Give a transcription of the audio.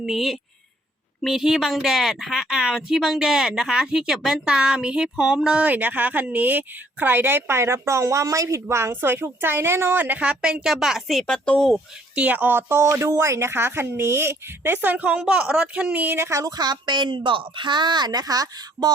นี้ มีที่บังแดดฮะที่บังแดดนะคะ ที่เก็บแว่นตา มีให้พร้อมเลยนะคะคันนี้ใครได้ไปรับรองว่าไม่ผิดหวังสวยถูกใจแน่นอนนะคะ เป็นกระบะ4ประตูเกียร์ออโต้ด้วยนะคะคันนี้ ในส่วนของเบาะรถคันนี้นะคะ ลูกค้าเป็นเบาะผ้านะคะเบาะ